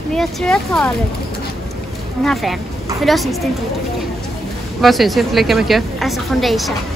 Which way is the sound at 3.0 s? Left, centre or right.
Centre.